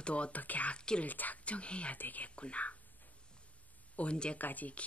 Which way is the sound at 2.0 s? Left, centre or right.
Left.